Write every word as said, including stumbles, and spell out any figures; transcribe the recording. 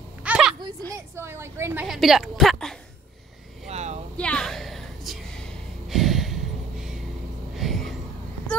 I was losing it, so I like ran my head. Be like, pa. Wow. Yeah.